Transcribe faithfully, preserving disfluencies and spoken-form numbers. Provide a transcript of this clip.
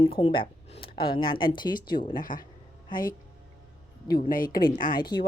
คงแบบ งาน antique อยู่นะคะ ให้ อยู่ในกลิ่นอายที่